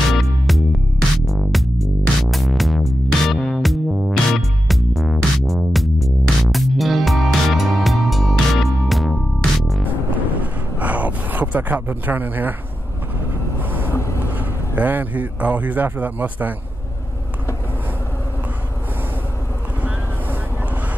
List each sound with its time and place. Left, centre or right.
0.1 s music: centre
10.3 s a sound: right
13.6 s vehicle: right
13.9 s vehicle: left
14.8 s speech: right